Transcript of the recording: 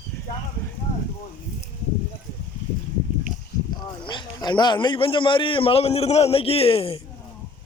அண்ணா அன்னைக்கு பெஞ்ச மாதிரி மழை பெஞ்சிருந்துன்னா அன்னைக்கு.